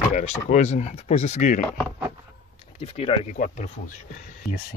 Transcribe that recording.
Tirar esta coisa. Depois a seguir tive que tirar aqui 4 parafusos. E assim.